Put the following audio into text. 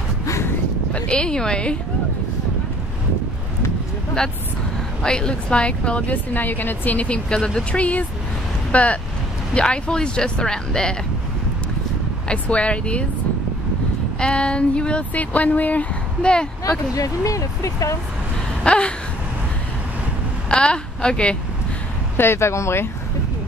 But anyway, that's what it looks like. Well, obviously now you cannot see anything because of the trees, but the Eiffel is just around there. I swear it is. And you will see it when we're there. Okay. Je vais filmer la full expérience. Ah, ok. J'avais pas compris.